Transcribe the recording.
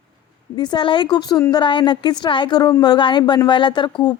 दिसायलाही खूप सुंदर आहे, नक्कीच ट्राय करून बघा आणि बनवायला तर खूप.